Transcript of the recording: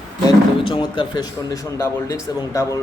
একদমই চমৎকার fresh condition, double disc এবং ডাবল।